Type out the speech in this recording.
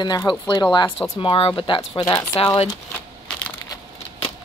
In there, hopefully it'll last till tomorrow, but that's for that salad.